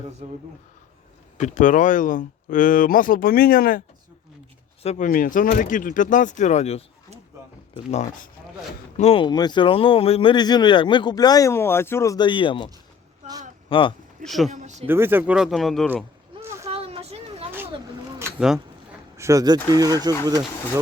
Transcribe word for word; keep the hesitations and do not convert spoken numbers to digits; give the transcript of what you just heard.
Заведу. Підпирайло. Е, масло поміняне? Все поміняно. Все поміняне. Це в нас який тут п'ятнадцятий радіус? Тут, да. п'ятнадцять. Ну, ми все одно, ми, ми резину як? Ми купляємо, а цю роздаємо. А, що? Дивись акуратно на дорогу. Ми махали машину, вона улыбнулась. Да? Зараз дядько їжачок буде.